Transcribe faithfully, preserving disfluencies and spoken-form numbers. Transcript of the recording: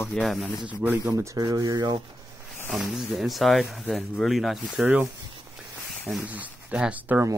Yeah, man, this is really good material here, yo. Um, this is the inside, again, really nice material, and this is, it has thermal.